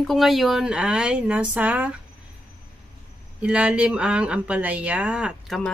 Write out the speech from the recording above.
Ko ngayon ay nasa ilalim ang ampalaya at